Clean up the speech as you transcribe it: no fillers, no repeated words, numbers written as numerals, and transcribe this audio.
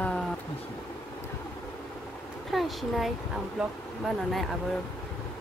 Phrang sinai ang vlog banonai abo.